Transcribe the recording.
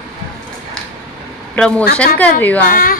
Promotion कर रही हो आप?